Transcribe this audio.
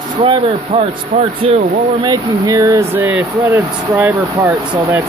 Scriber parts, part two. What we're making here is a threaded scriber part so that